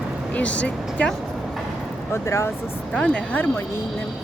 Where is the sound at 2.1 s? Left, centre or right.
Left.